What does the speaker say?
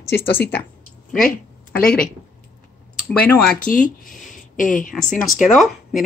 Chistosita. ¿Ok? Alegre. Bueno, aquí así nos quedó. Miren.